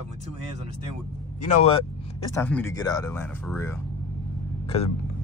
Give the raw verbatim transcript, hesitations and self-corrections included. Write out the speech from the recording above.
With two hands on the steering wheel. You know what? It's time for me to get out of Atlanta for real. Cause.